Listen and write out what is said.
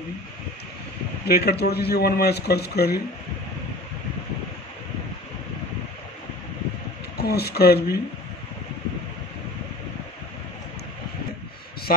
Bracket तोड़ दीजिए, 1 minus cos square A cos square B।